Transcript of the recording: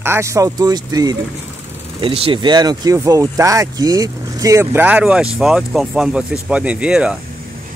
Asfaltou o trilho. Eles tiveram que voltar aqui, quebrar o asfalto, conforme vocês podem ver, ó.